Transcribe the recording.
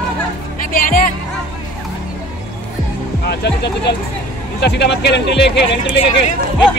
हाँ चल चल चल, उल्टा सीधा मत खेल, एंट्री लेके खेल, एंट्री लेके खेल।